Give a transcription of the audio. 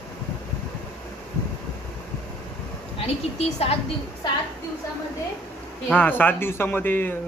आणि किती 7 दिवसामध्ये हे हां, 7 दिवसामध्ये.